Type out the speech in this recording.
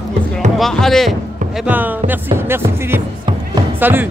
Bon, allez, eh ben, merci, merci Philippe. Salut.